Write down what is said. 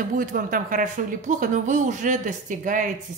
Будет вам там хорошо или плохо, но вы уже достигаете.